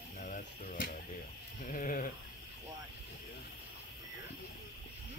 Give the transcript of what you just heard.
Now that's the right idea. Why?